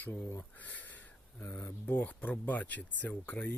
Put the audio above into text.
Що Бог пробачить це Україні.